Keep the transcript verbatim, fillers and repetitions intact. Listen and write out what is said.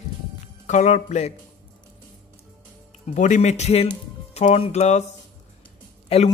Color black, body material, front glass.